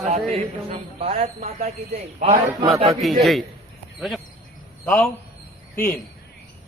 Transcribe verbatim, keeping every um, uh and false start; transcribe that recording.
भारत माता की जय। भारत माता की जय। दाव तीन।